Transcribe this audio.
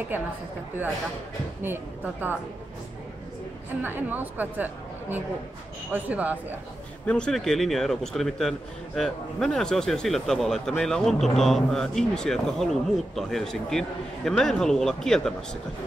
Tekemässä sitä työtä, niin en mä usko, että se niinku olisi hyvä asia. Meillä on selkeä linjaero, koska nimittäin mä näen se asian sillä tavalla, että meillä on ihmisiä, jotka haluaa muuttaa Helsinkiin, ja mä en halua olla kieltämässä sitä.